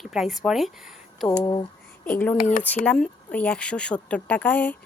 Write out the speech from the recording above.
কি প্রাইস পড়ে। তো এগুলো নিয়েছিলাম ওই 170 টাকায়।